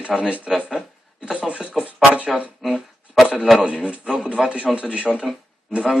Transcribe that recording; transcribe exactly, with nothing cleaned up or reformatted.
Czarnej strefy. I to są wszystko wsparcia, wsparcia dla rodzin. W roku dwa tysiące dziesiątym dwa